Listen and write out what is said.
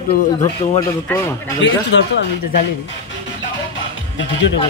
ধরতে মোবাইলটা ধরতে পারবো না? একটু ধরতো, আমি এটা জ্বালিয়ে দিই ভিডিওটা।